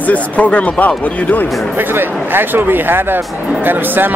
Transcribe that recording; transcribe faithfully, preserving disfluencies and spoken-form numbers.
This program about? What are you doing here? Actually, actually we had a kind of semi.